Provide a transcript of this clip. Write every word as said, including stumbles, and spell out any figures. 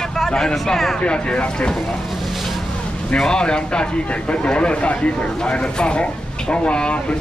来两百块，这一个人客无啊。纽奥良大鸡腿跟罗勒大鸡腿来两百块，讲话。